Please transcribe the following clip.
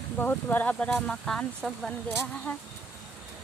बहुत बड़ा-बड़ा मकान सब बन गया है।